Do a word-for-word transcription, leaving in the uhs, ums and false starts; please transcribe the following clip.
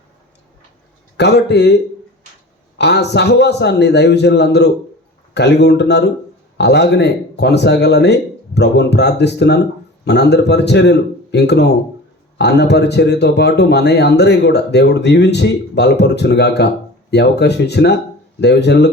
కాబట్టి ఆ సహవాసాన్ని దైవజనులందరూ కలిగి ఉంటున్నారు. అలాగనే కొనసాగాలని ప్రభువుని ప్రార్థిస్తున్నాను. మనందరి పరిచర్యలు ఇంకను అన్న పరిచర్యతో పాటు మన అందరి కూడా దేవుడు దీవించి బలపరచునుగాక. ఈ అవకాశం ఇచ్చిన దైవజనులు.